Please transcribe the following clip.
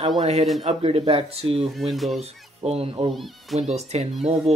I went ahead and upgraded back to Windows Phone or Windows 10 Mobile.